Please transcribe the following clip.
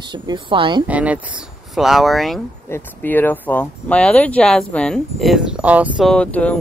Should be fine. And it's flowering. It's beautiful. My other jasmine is also doing